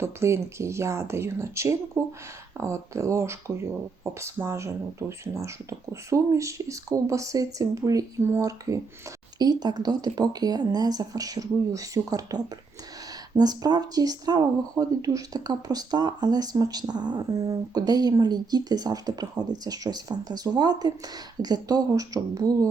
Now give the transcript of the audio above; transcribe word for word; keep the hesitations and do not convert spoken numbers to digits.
Картоплинки я даю начинку, от ложкою обсмажену ту всю нашу таку суміш із ковбаси, цибулі і моркві. І так доти, поки не зафарширую всю картоплю. Насправді страва виходить дуже така проста, але смачна. Де є малі діти, завжди приходиться щось фантазувати для того, щоб було.